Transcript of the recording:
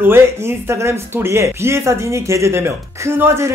인스타그램 스토리에 비의 사진이 게재되며 큰 화제를.